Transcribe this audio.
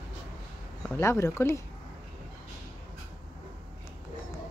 Hola, brócoli.